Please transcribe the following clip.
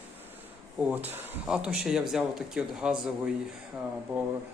От. А то ще я взяв отакий от газовий, бо.